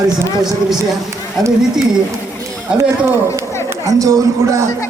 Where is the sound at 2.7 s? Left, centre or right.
Centre.